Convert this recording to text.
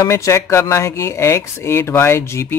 हमें चेक करना है कि x 8y GP।